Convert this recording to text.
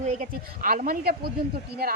হয়ে গেছে, আলমারিটা পর্যন্ত টিনের।